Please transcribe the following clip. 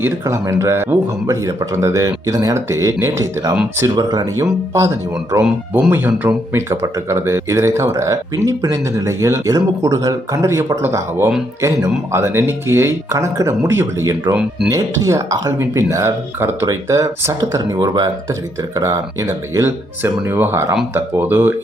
இருக்கலாம் என்ற ஊகம் வெளியிடப்பட்டிருந்தது. இதனையடுத்து நேற்றைய தினம் சிறுவர்கள் அணியும் பாதணி ஒன்றும் பொம்மை ஒன்றும் மீட்கப்பட்டிருக்கிறது. இதனை தவிர பின்னி பிணைந்த நிலையில் எலும்புக்கூடுகள் கண்டறியப்பட்டுள்ளதாகவும் எனினும் அதன் எண்ணிக்கையை கணக்கிட முடியவில்லை என்றும் நேற்றைய அகழ்வின் பின்னர் கருத்துரைத்த சட்டத்தரணி ஒருவர் தெரிவித்திருக்கிறார். இந்த நிலையில் செம்மணி விவகாரம் தற்போது